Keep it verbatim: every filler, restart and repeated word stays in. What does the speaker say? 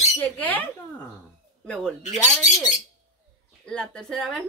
Llegué, me volví a venir. La tercera vez.